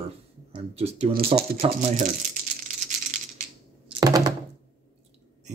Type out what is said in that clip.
I'm just doing this off the top of my head.